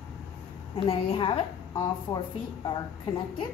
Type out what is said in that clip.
And there you have it. All 4 feet are connected.